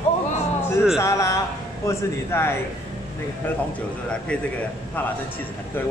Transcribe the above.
吃沙拉，或是你在那个喝红酒的时候来配这个帕玛森起司，很对味。